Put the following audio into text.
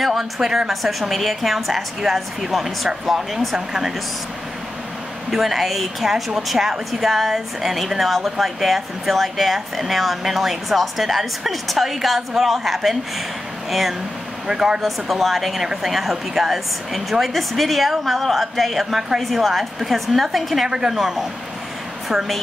On Twitter and my social media accounts, I asked you guys if you'd want me to start vlogging, so I'm kind of just doing a casual chat with you guys, and even though I look like death and feel like death and now I'm mentally exhausted, I just want to tell you guys what all happened, and regardless of the lighting and everything, I hope you guys enjoyed this video, my little update of my crazy life, because nothing can ever go normal for me.